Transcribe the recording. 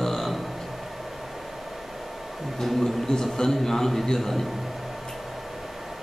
في الجزء الثاني معنا فيديو ثاني.